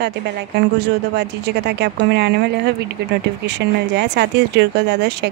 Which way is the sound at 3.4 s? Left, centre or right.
Right.